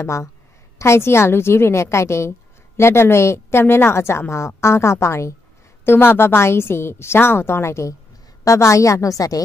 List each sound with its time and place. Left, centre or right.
0.0 s a woman's voice: left